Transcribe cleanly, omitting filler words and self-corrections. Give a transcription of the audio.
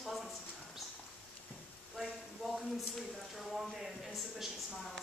Pleasant sometimes. Like welcoming sleep after a long day of insufficient smiles.